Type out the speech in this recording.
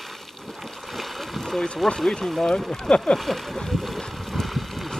So it's worth waiting now.